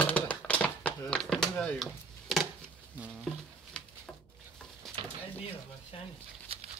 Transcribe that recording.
Растураю. Ай, биро, машани.